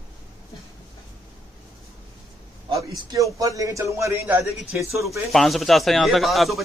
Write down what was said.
अब इसके ऊपर लेके चलूंगा, रेंज आ जाएगी 600 रुपए। 550 है यहाँ तक। अब।